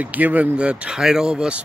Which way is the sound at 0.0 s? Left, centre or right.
Right.